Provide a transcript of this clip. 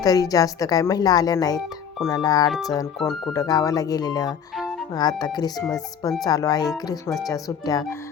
तरी जास्त काय महिला आल्या नाहीत, कुणाला अडचण, कोण कुठं गावाला गेलेलं. आता क्रिसमस पण चालू आहे, क्रिसमसच्या सुट्ट्या.